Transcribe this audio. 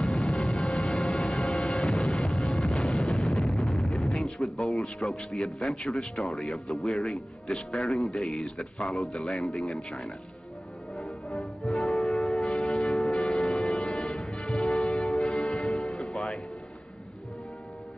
It paints with bold strokes the adventurous story of the weary, despairing days that followed the landing in China. Goodbye.